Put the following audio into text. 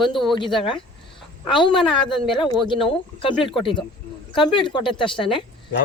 ಬಂದು ಹೋಗಿದಾಗ ಅವಮಾನ ಆದ ಮೇಲೆ ಹೋಗಿ ನಾವು ಕಂಪ್ಲೇಂಟ್ ಕೊಟ್ಟಿದ್ದು. ಕಂಪ್ಲೇಂಟ್ ಕೊಟ್ಟಿದ ತಕ್ಷಣ.